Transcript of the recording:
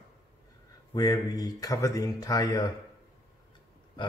where we cover the entire